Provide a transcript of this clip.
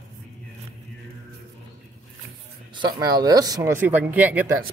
Something out of this. I'm going to see if I can't get that.